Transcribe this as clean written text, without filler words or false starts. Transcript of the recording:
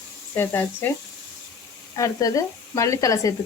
சேர்த்தாச்சு. அடுத்தது மல்லித்தழை சேர்த்து.